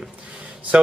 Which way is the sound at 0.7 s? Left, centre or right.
Right.